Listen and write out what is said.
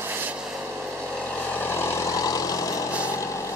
(no speech)